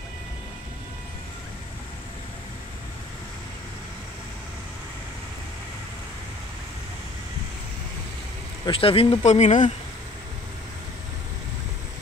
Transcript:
Ăștia vin după mine.